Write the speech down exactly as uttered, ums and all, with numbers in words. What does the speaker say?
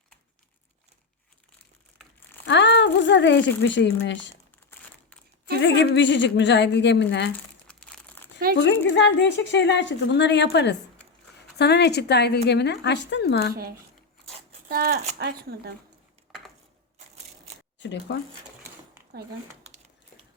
Aa, bu da değişik bir şeymiş. Füze gibi bir şey çıkmış Aydilge Mine. Bugün güzel değişik şeyler çıktı. Bunları yaparız. Sana ne çıktı Aydilge Mine? Açtın mı? Şey. Daha açmadım. Şuraya koy. Koydum.